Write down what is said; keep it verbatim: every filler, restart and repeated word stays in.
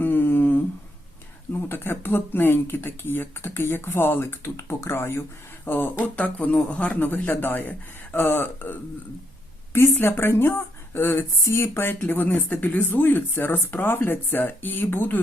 Ну, таке плотненьке, такі, як, такий, як валик тут по краю. От так воно гарно виглядає. Після прання ці петлі, вони стабілізуються, розправляться і будуть.